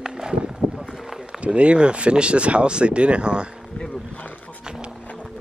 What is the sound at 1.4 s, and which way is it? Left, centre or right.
Speech, right.